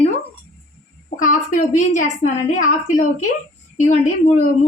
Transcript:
నేను ఒక half kilo బియ్యం చేస్తున్నానండి. హాఫ్ కిలోకి ఇదిగోండి మూడు.